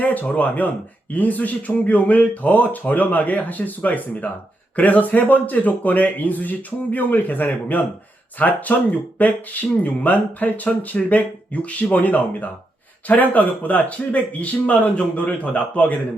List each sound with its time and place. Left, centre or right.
0.0 s speech: left